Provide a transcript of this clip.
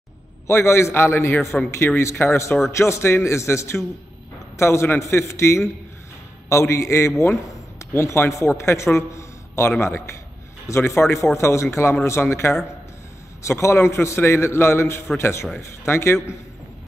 Hi guys, Alan here from Keary's Car Store. Just in is this 2015 Audi A1 1.4 petrol automatic. There's only 44,000 kilometers on the car. So call out to us today, Little Island, for a test drive. Thank you.